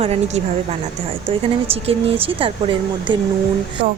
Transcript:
মারানি কীভাবে বানাতে হয়। তো এখানে আমি চিকেন নিয়েছি, তারপর এর মধ্যে নুন, টক।